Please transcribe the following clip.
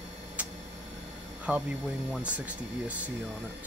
Hobbywing 160 ESC on it.